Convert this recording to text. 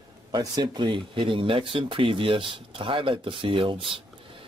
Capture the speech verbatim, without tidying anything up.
By simply hitting next and previous to highlight the fields.